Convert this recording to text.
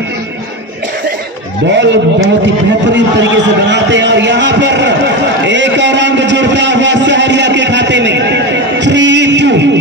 Ball बहुत ही बेहतरीन तरीके से बनाते हैं और यहाँ पर एक और अंक जुड़ता हुआ सहरिया के खाते में 3-2।